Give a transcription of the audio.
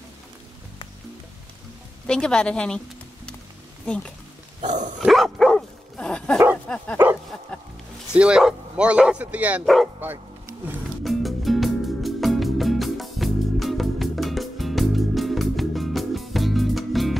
Think about it, Henny. Think. See you later. More links at the end. Bye.